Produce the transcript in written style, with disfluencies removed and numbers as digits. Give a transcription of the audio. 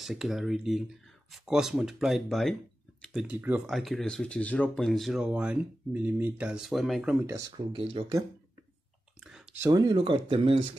Circular reading, of course, multiplied by the degree of accuracy, which is 0.01 millimeters for a micrometer screw gauge. Okay, so when you look at the main